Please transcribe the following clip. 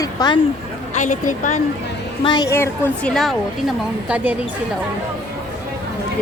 Fan. Ay, electric fan. May aircon sila, oh. Tingnan mo, gathering sila, oh. Oh, di.